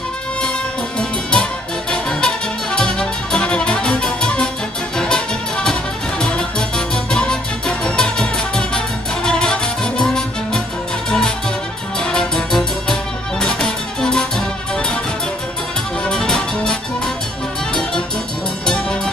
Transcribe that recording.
(no speech)